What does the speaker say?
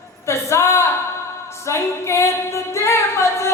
तसा संकेत दे.